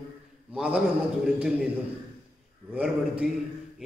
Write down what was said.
മതമെന്ന തുരുത്തിൽ നിന്നും വേർപെടുത്തി.